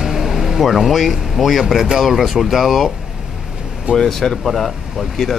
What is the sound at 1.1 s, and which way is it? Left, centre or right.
Speech, centre.